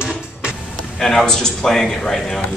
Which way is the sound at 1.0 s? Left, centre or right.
Centre.